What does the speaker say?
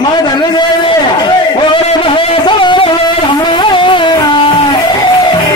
అమ్మా ధరణిదేవి.